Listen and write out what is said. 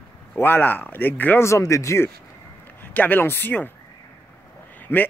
Voilà, des grands hommes de Dieu qui avaient l'onction. Mais